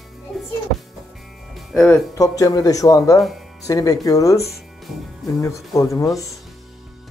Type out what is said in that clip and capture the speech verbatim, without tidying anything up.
Evet, top Cemre'de şu anda. Seni bekliyoruz. Ünlü futbolcumuz.